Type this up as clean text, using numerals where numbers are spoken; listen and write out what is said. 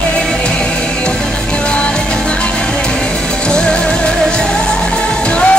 Baby, open up your heart and your mind and baby. Just